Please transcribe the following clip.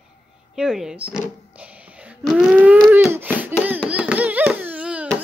Here it is.